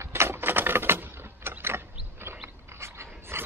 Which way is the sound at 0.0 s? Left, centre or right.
Right.